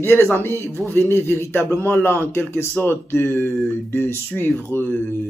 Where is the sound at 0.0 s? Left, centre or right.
Left.